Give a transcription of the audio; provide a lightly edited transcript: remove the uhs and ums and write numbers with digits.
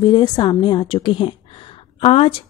सामने आ चुके हैं। आज।